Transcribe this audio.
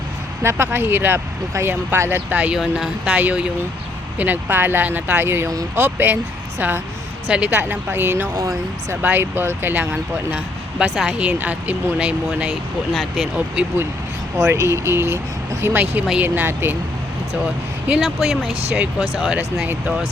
Napakahirap, kaya mapalad tayo na tayo yung pinagpala, na tayo yung open sa salita ng Panginoon, sa Bible. Kailangan po na basahin at imunay-munay po natin o ibul or himay-himayin natin. So, yun lang po yung mai-share ko sa oras na ito.